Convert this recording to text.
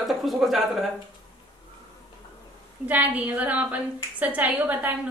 तो खुश होकर चाहत रहे। जाए दी, अगर हम अपन सच्चाइयो बताएम।